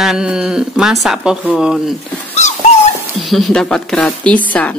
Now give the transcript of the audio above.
Masak pohon. Dapat gratisan.